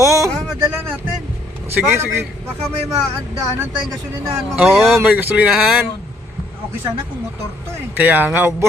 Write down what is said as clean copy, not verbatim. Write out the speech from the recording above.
Baka madala natin. Sige, sige. Baka may madaanan tayong gasolinahan mamaya. Oo, may gasolinahan. Okay sana kung motor to eh. Kaya nga, boy.